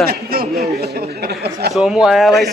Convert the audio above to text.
सोमू आया भाई।